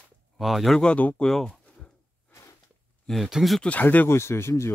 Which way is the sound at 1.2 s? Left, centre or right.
Centre.